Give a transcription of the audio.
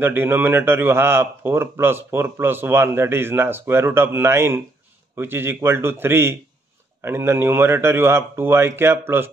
The denominator you have 4 plus 4 plus 1, that is square root of 9, which is equal to 3, and in the numerator you have 2I cap plus.